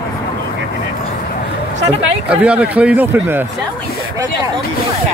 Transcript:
Have you had a clean up in there? No, it's a.